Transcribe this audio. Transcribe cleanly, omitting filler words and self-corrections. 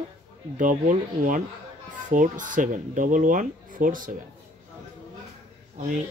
1147, 1147। আমি।